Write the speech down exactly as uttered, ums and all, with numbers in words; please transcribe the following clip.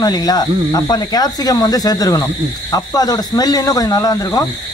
இல்லைங்களா? அப்போ அந்த கேப்சிகம் வந்து சேர்த்துருக்கணும். அப்போ அதோட ஸ்மெல் இன்னும் கொஞ்சம் நல்லா இருந்திருக்கும்.